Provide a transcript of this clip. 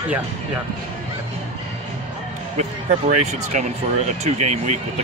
Yeah. With preparations coming for a two-game week with the